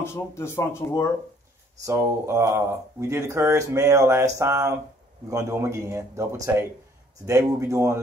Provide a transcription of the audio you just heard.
Dysfunctional world. So we did the Curtis Mail last time. We're gonna do them again, double take. Today we'll be doing